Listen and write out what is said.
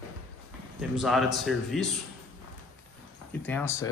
Temos a área de serviço, que tem acesso.